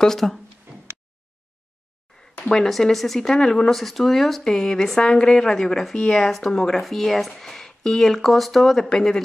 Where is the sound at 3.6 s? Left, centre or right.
Centre.